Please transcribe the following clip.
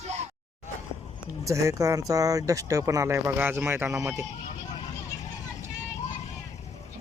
जहेकरांचा duster पण आलाय बघा आज मैदानामध्ये.